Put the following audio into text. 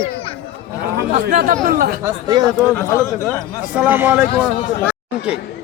ঠিক আছে, তো ভালো থেকো। আসসালামু আলাইকুম রহমতুল্লাহ। কে?